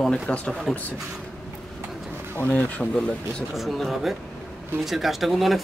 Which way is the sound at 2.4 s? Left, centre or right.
Centre.